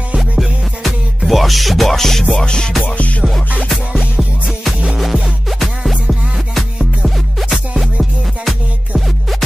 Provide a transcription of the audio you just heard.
Bosch, Bosch, Bosch, Bosch, Bosch.